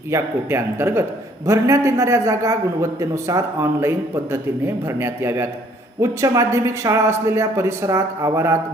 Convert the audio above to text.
या कोट्याअंतर्गत भरण्यात येणाऱ्या जागा गुणवत्तेनुसार ऑनलाईन पद्धतीने भरण्यात याव्यात. उच्च माध्यमिक शाळा असलेल्या परिसरात आवारात.